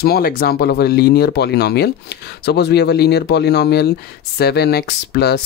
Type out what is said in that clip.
Small example of a linear polynomial. Suppose we have a linear polynomial 7x plus